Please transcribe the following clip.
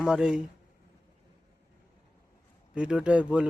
আমার এই ভিডিওটাই বলব।